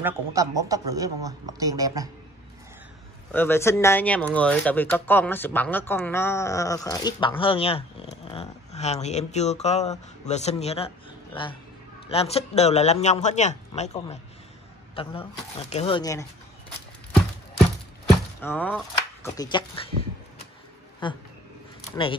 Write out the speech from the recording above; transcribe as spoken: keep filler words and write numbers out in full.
Nó cũng tầm bốn tấc rưỡi mọi người, mặt tiền đẹp này. Vệ sinh đây nha mọi người, tại vì có con nó sẽ bẩn, có con nó ít bẩn hơn nha. Hàng thì em chưa có vệ sinh gì hết đó. Là lam xích đều là lam nhông hết nha. Mấy con này tăng lớn kéo hơi nghe này. Đó, cực kỳ chắc. Ha. Cái này.